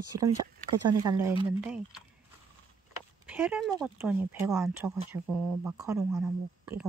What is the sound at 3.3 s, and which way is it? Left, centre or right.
Speech, centre.